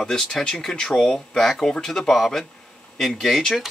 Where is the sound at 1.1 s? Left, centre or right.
Centre.